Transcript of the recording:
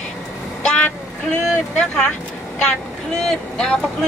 กันคลื่นนะคะกันคลื่นนะคะเพราะคลื่น